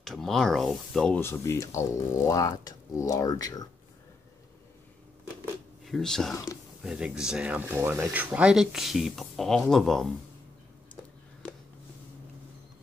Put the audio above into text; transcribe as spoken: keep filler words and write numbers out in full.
Tomorrow, those will be a lot larger. Here's a, an example, and I try to keep all of them.